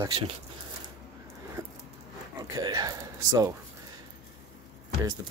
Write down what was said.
Action. Okay, so here's the